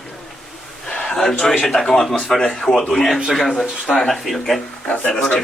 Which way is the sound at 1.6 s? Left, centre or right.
Centre.